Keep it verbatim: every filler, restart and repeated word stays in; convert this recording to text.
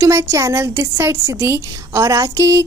To my channel this side Siddhi. और आज की।